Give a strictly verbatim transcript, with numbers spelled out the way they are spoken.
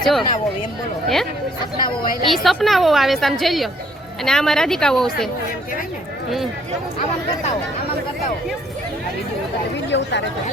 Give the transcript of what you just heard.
જો. હે, ઈ સપના વહુ આવે છે, આમ જોઈ લ્યો. અને આમાં રાધિકા વહુ છે. હમ. આમ આમ કરતા હો, આમ આમ કરતા હો. વિડીયો ઉતારે છે.